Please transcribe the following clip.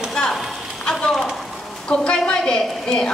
か、あと国会前でね。